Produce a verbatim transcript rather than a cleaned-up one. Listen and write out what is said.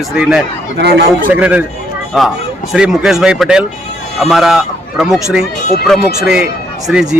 શ્રીને ઉપ સેક્રેટરી, હા, શ્રી મુકેશભાઈ પટેલ, અમારા પ્રમુખ શ્રી, ઉપપ્રમુખ શ્રી શ્રી જી.